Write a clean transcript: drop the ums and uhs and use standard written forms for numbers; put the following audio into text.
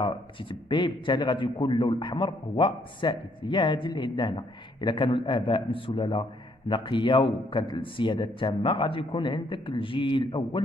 Petit b، بالتالي غادي يكون اللون الأحمر هو السائد. هي هذه اللي عندنا هنا. الا كانوا الاباء من سلالة نقية وكانت السيادة التامة، غادي يكون عندك الجيل الأول.